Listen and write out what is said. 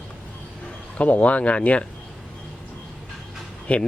เขาบอกว่างานเนี้ย เห็น